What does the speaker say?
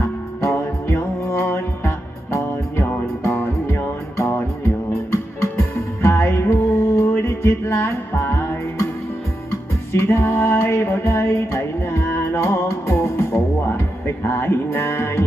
ตอนย้อนตะตอนย้อนตอนย้อนตอนย้อน ขายงูได้7 ล้านไป สิได้บ่ได้ไถนาน้องคงบอกว่าไปขายนาย